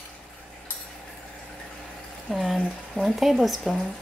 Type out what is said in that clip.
And 1 tablespoon